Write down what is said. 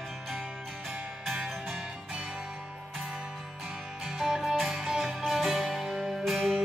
(no speech)